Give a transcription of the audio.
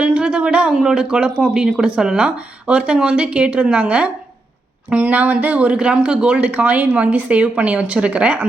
விட அவங்களோட குழப்பம் அப்படின்னு கூட சொல்லலாம். ஒருத்தவங்க வந்து கேட்டிருந்தாங்க, நான் வந்து 1 கிராமுக்கு கோல்டு காயின் வாங்கி சேவ் பண்ணி வச்சுருக்கிறேன்.